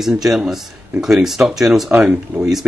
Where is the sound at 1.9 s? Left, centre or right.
Right.